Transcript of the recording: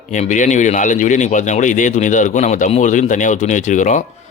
என் biryani video 4-5 video நீங்கள் பார்த்தீங்கன்னா கூட இதே துணி தான் இருக்கும். நம்ம தம்மு வரதுக்குன்னு தனியாக ஒரு துணி வச்சிருக்கிறோம்.